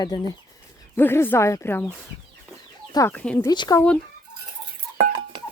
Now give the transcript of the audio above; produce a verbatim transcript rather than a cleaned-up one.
Вигризає прямо. Так, індичка вон.